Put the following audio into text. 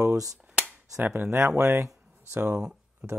Snap it in that way so the